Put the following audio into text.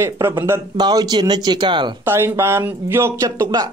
ព្រឹទ្ធបណ្ឌិតដោយជានិច្ចកាលតែងបានយកចិត្តទុកដាក់។